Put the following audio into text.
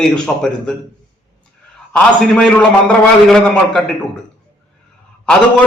ശ്രീകൃഷ്ണപ്പരുന്ത്. ആ സിനിമയിലുള്ള മന്ത്രവാദികളെ നമ്മൾ കണ്ടിട്ടുണ്ട്. അതുപോലെ.